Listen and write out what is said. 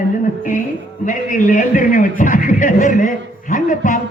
ಬರ್ರಿ ಇಲ್ಲಿ ಎಲ್ರಿ ನೀವು ಚಾಕು. ಇರ್ಲಿ, ಹಂಗ ಪಾಲ್.